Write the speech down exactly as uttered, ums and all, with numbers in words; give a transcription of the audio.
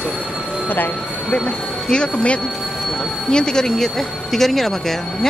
Kedai. Baik meh. Kira kemit. Ni tiga ringgit eh. Tiga ringgit apa ke? Nya.